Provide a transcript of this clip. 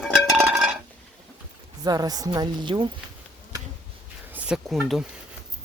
Зараз налью. Секунду.